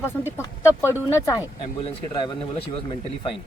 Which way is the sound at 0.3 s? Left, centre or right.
Centre.